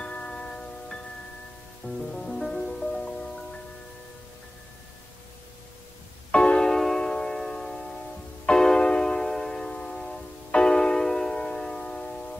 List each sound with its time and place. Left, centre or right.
0.0 s tubular bells: left
1.8 s music: left
2.1 s music: centre
6.3 s music: left